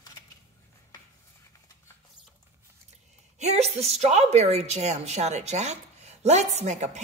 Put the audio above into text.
Here's the strawberry jam, shouted Jack. Let's make a